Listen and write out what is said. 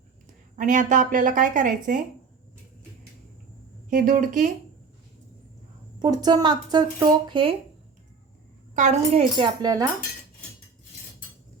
आणि आता आपल्याला काय करायचं आहे, हे दोडकी पुढचं मागचं टोक हे काढून घ्यायचे आपल्याला.